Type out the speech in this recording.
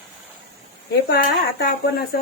हे पहा, आता आपण असं.